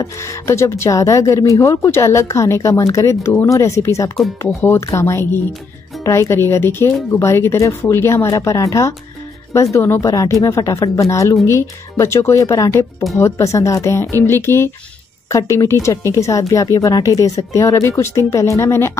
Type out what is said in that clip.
तो जब ज़्यादा गर्मी हो और कुछ अलग खाने का मन करे, दोनों रेसिपीज़ आपको बहुत काम आएगी। ट्राई करिएगा। देखिए गुब्बारे की तरह फूल गया हमारा पराठा। बस दोनों पराठे मैं फटाफट बना लूँगी। बच्चों को ये पराठे बहुत पसंद आते हैं। इमली की खट्टी मीठी चटनी के साथ भी आप ये पराठे दे सकते हैं। और अभी कुछ दिन पहले ना मैंने